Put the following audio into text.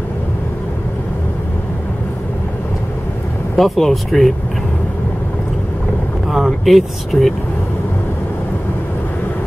Buffalo Street on 8th Street.